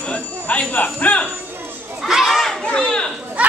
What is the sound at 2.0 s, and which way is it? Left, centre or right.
Children playing, centre.